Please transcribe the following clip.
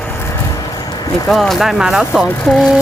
นี่ก็ได้มาแล้วสองคู่